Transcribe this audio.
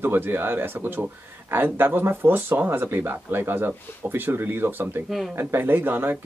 तो बजे यार, ऐसा कुछ हो। And that was my first song as a playback, like as a official release of something. And पहला ही गाना।